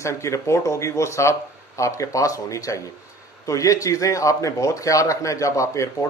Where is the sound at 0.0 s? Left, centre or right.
Left.